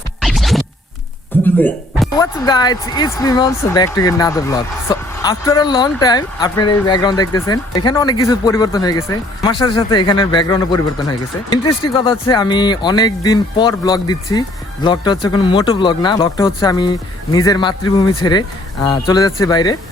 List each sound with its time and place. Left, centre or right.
0.2 s scratch: centre
1.5 s speech: centre